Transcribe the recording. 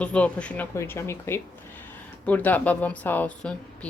Buzdolabı poşetine koyacağım yıkayıp. Burada babam sağ olsun bir